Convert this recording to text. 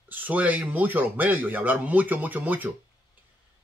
Suele ir mucho a los medios y hablar mucho, mucho, mucho.